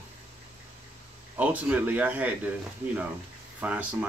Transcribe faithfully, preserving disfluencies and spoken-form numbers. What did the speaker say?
Ultimately, I had to, you know, find somebody.